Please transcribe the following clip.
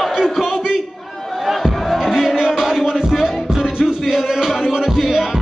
Fuck you, Kobe. And then everybody wanna sip to the juice, then everybody wanna chill.